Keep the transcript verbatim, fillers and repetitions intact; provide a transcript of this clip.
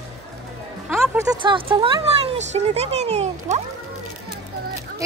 Aa, burada tahtalar varmış Jülide Beril. Bak.